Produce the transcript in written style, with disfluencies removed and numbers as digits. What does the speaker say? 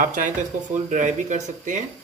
आप चाहें तो इसको फुल ड्राई भी कर सकते हैं।